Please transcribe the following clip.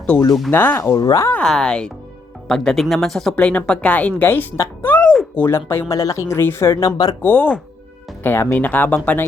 Tulog na, alright! Pagdating naman sa supply ng pagkain guys, nakaw! Kulang pa yung malalaking reefer ng barko. Kaya may nakaabang pa ng